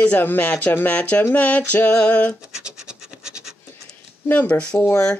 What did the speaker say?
Is a matcha, matcha, matcha. Number 4.